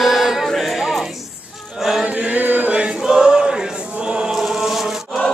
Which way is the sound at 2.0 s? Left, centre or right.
Right.